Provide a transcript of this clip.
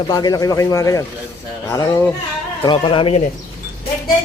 Bagay na kayo mga ganyan. Parang tropa namin yan eh.